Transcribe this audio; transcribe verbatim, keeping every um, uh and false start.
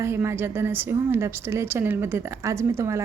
आहे माझ्या Dhanashree home and lifestyle या चॅनलमध्ये. तर आज मी तुम्हाला.